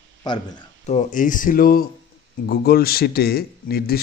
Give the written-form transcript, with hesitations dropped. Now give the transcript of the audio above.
পারবে না। তো এই ছিল গুগল শিটে নির্দিষ্ট।